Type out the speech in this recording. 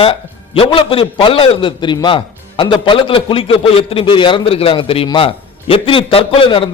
எவ்வளவு பெரிய பள்ளம் இருந்தது தெரியுமா? அந்த பள்ளத்துல குளிக்க போய் எத்தனை பேர் இறந்துருக்கிறாங்க தெரியுமா? எத்தனை தற்கொலை நடந்து.